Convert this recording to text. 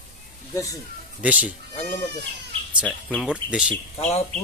দেশি। দেশি। এক নম্বর দেশি। আচ্ছা, এক নম্বর দেশি। কালারফুল।